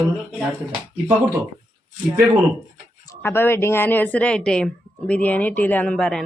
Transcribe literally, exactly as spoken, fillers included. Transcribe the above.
ഇപ്പൊ കൊടുത്തോ, ഇപ്പേ പോണു. അപ്പൊ വെഡിങ് ആനിവേഴ്സറി ആയിട്ടേ ബിരിയാണി കിട്ടിയില്ലാന്നും പറയണ്ട.